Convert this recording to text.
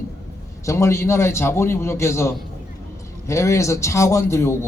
정말 이 나라의 자본이 부족해서 해외에서 차관 들여오고.